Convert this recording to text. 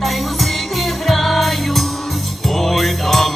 Та й музики грають. Ой, там.